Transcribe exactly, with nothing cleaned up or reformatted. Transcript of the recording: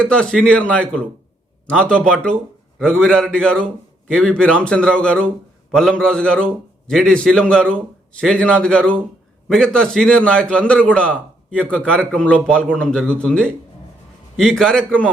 మిగతా సీనియర్ నాయకులు నాతో పాటు రఘువీరారెడ్డి గారు, కేవీపీ రామచంద్రరావు గారు, పల్లంరాజు గారు, జేడి శీలం గారు, శైలజనాథ్ గారు, మిగతా సీనియర్ నాయకులందరూ కూడా ఈ యొక్క కార్యక్రమంలో పాల్గొనడం జరుగుతుంది. ఈ కార్యక్రమం.